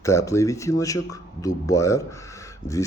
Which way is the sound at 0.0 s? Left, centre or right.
Centre.